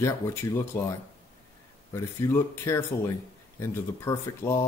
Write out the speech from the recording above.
What you look like. But if you look carefully into the perfect law